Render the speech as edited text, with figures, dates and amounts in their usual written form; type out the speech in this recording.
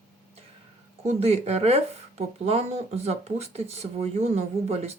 Куди РФ по плану запустить свою нову балістичну